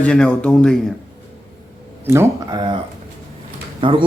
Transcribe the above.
Original ကို3သိန်းနဲ့နော်။အဲနောက်တစ်ခု။